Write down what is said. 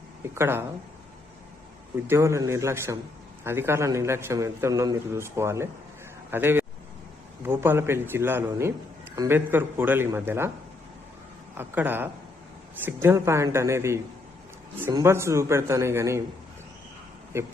ఇక్కడ ఉద్యోగుల నిర్లక్ష్యం, అధికారుల నిర్లక్ష్యం ఎంత ఉందో మీరు చూసుకోవాలి. అదే భూపాలపల్లి జిల్లాలోని అంబేద్కర్ కూడలి మధ్యలో అక్కడ సిగ్నల్ పాయింట్ అనేది సింబల్స్ చూపెడతానే కానీ.